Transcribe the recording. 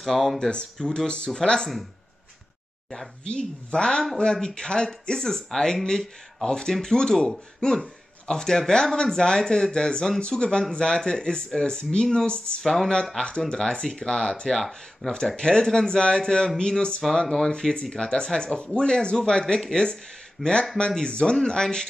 Raum des Plutos zu verlassen. Ja, wie warm oder wie kalt ist es eigentlich auf dem Pluto? Nun, auf der wärmeren Seite, der sonnenzugewandten Seite, ist es minus 238 Grad. Ja, und auf der kälteren Seite minus 249 Grad. Das heißt, obwohl er so weit weg ist, merkt man die Sonneneinstrahlung.